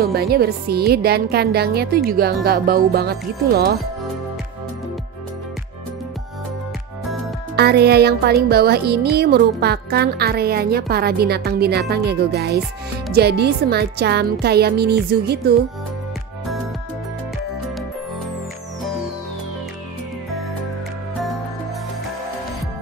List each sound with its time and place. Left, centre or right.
0.0 s speech: centre
7.5 s speech: centre